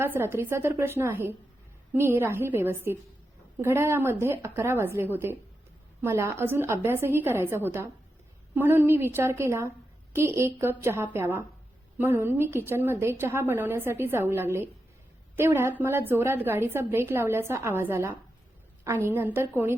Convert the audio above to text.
एकाच रात्रीचा तर प्रश्न आहे. मी राहील व्यवस्थित. घड्याळामध्ये 11 वाजले होते. मला अजून अभ्यासही करायचा होता, म्हणून मी विचार केला की एक कप चहा प्यावा. म्हणून मी किचनमध्ये चहा बनवण्यासाठी जाऊ लागले. तेवढ्यात मला जोरात गाडीचा ब्रेक लावल्याचा आवाज आला आणि नंतर कोणी.